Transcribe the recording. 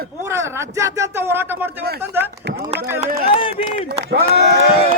ಪೂರ ರಾಜ್ಯಾದ್ಯಂತ ಹೋರಾಟ ಮಾಡ್ತೇವೆ ಅಂತಂದ ಈ ಮೂಲಕ.